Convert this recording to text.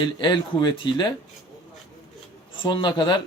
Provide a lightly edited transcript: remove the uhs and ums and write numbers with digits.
El kuvvetiyle sonuna kadar.